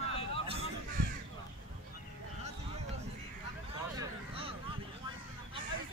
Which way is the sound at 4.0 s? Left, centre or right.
Centre.